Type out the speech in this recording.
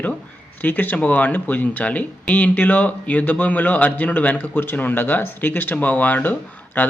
శ్రీకృష్ణ భగవాన్ని పూజించాలి. మీ ఇంటిలో యుద్ధభూమిలో అర్జునుడు వెనక కూర్చుని ఉండగా శ్రీకృష్ణ భగవానుడు.